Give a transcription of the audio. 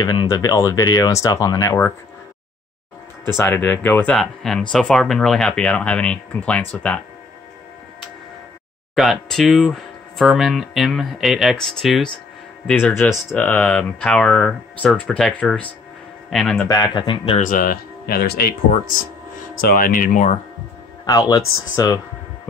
Given all the video and stuff on the network, decided to go with that. And so far I've been really happy. I don't have any complaints with that. Got two Furman M8X2s. These are just power surge protectors. And in the back, I think there's 8 ports. So I needed more outlets. So